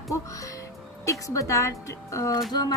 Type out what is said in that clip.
आपको टिक्स बता जो मैं।